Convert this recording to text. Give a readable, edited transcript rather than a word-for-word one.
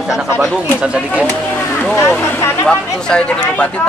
Sana ke Bandung, Hasan Sadikin. Dulu waktu saya jadi bupati.